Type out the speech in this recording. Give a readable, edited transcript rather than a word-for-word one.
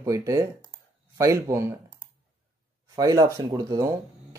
போயிட்டு ஃபைல் போங்க. File option கொடுத்ததும்.